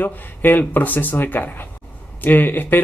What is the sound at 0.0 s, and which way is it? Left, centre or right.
Speech, left.